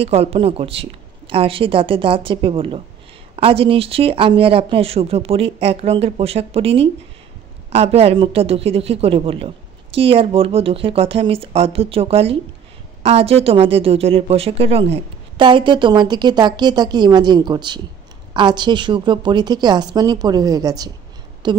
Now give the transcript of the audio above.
কল্পনা করছি। আর সে দাঁতে দাঁত চেপে বলল, আজ নিশ্চয়ই আমি আর আপনার শুভ্র পরি এক রঙের পোশাক পরিনি। আবরার মুখটা দুঃখী দুঃখী করে বলল, কি আর বলবো দুঃখের কথা মিস অদ্ভুত চোকালি, আজও তোমাদের দুজনের পোশাকের রং এক। তাই তো তোমার দিকে তাকিয়ে তাকিয়ে ইমাজিন করছি। আজ সে শুভ্র পরি থেকে আসমানি পরি হয়ে গেছে। তুমি।